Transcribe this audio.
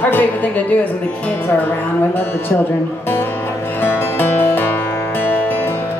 Our favorite thing to do is when the kids are around. We love the children.